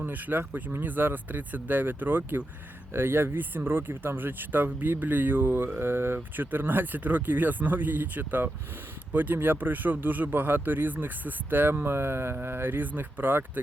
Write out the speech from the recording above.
Шлях, хоч мені зараз 39 років. Я 8 років там вже читав Біблію, в 14 років я знов її читав. Потім я пройшов дуже багато різних систем, різних практик.